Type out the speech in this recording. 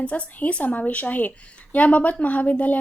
यांचाही समावेश आहे. याबाबत महाविद्यालयाने.